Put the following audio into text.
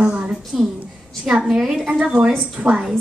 A lot of Keene. She got married and divorced twice.